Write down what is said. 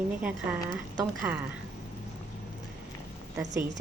นี่นะคะ ต้มข่า แต่สี